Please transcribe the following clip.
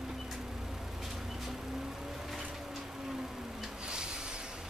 (no speech)